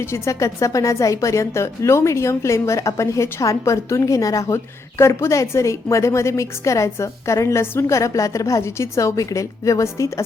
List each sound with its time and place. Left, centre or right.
0.0 s a woman's voice: left